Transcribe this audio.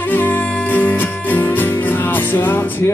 So I'll tell.